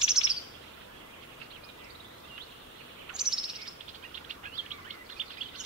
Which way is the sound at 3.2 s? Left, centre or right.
Centre.